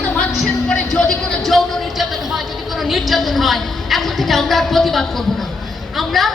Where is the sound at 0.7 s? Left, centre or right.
Centre.